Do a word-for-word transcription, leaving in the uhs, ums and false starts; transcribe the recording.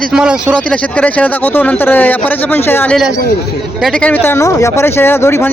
तुम्हाला सुरुवातीला शेतकऱ्याच्या शेळ्या दाखवतो, नंतर व्यापाऱ्याच्या पण शेळ्या आलेल्या आहेत या ठिकाणी. मित्रांनो, व्यापारी शेळ्या दोन्ही.